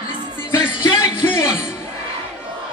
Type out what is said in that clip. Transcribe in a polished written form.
Say Strike Force.